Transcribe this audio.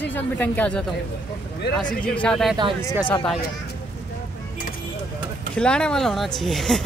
के साथ भी टंग के आ जाता हूँ। आशिक जी के साथ आया था, आज इसके साथ आ गया। खिलाने वाला होना चाहिए।